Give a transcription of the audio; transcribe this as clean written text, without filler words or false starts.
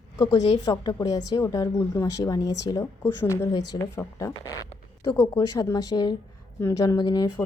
Cocoa যেই ফ্রকটা পরে আছে ওটার বুলটু মাসি বানিয়েছিল, খুব সুন্দর হয়েছিল ফ্রকটা। তো কোকোর 7 মাসের জন্মদিনের।